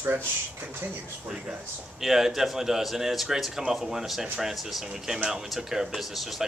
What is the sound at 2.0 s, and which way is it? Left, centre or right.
Speech, centre.